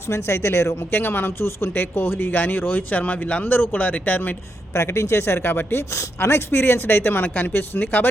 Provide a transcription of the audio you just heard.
Batsmen అయితే లేరు. ముఖ్యంగా మనం చూసుకుంటే కోహ్లీ కానీ రోహిత్ శర్మ వీళ్ళందరూ కూడా రిటైర్మెంట్ ప్రకటించేశారు కాబట్టి అన్ఎక్స్పీరియన్స్డ్ అయితే మనకు కనిపిస్తుంది. కాబట్టి.